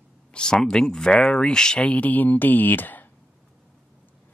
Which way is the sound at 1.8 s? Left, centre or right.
Left.